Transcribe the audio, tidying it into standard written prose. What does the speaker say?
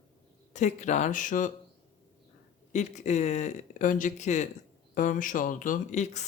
Tekrar şu ilk önceki örmüş olduğum ilk.